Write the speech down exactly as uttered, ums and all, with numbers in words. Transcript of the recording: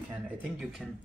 Can I think you can.